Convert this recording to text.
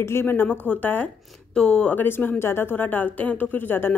इडली में नमक होता है तो अगर इसमें हम ज़्यादा थोड़ा डालते हैं तो फिर ज़्यादा।